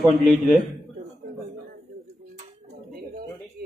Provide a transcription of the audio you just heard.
Point ଲିଡ୍ରେ।